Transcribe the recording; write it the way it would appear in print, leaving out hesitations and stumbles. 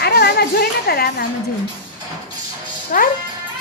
અરે, આમાં જોઈને કર, આમાં જોઈને કર.